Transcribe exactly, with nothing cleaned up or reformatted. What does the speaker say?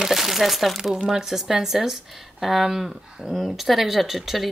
Taki zestaw był w Marks Spencer's um, czterech rzeczy, czyli.